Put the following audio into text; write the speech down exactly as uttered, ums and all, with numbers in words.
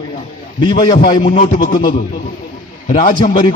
DYFI മുന്നോട്ട് വെക്കുന്നത്. രാജ്യം ഭരിക്കുന്ന.